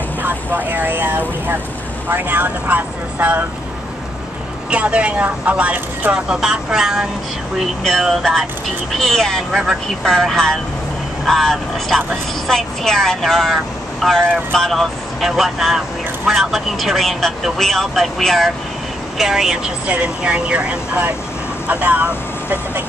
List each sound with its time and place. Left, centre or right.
0.2 s speech: right
4.6 s speech: right
6.1 s speech: centre
8.0 s speech: centre
9.5 s speech: centre
10.0 s speech: centre
19.9 s speech: right
21.6 s speech: right